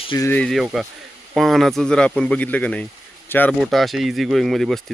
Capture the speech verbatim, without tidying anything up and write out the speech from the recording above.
जे का पानाचं जर आपण बघितलं का नाही, चार बोटं अशा इझी गोईंगमध्ये बसतील.